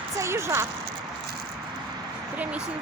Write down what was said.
Це їжак. Прямісінько.